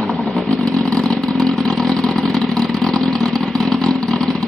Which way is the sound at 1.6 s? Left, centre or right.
Centre.